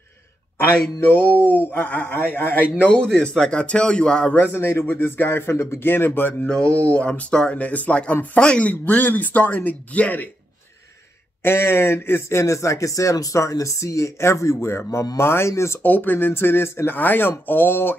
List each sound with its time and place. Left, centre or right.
1.0 s speech: left
2.9 s speech: centre
4.4 s speech: left
6.4 s speech: centre
11.4 s speech: left
15.8 s speech: left